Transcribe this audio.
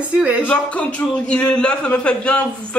Genre quand il est là, ça me fait bien, vous faites.